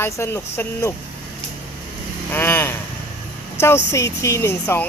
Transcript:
สนุกสนุก เจ้า CT 1 2